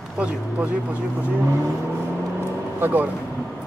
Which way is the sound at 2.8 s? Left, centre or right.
Right.